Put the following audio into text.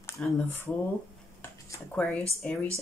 And the Fool, Aquarius, Aries,